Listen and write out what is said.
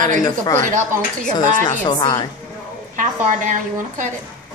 Or you can put it up onto your body and see how far down you want to cut it.